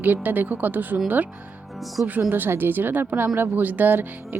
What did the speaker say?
গেটটা দেখো কত সুন্দর, খুব সুন্দর সাজিয়েছিল। তারপর আমরা ভোজদার।